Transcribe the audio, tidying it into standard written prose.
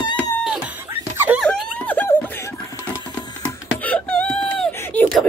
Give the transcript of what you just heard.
You come.